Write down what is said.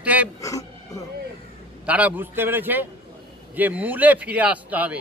তারা বুঝতে পেরেছে যে মূলে ফিরে আসতে হবে।